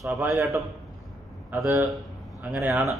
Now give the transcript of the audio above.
സ്വാഭാവികമായിട്ടും അത് അങ്ങനെയാണ്.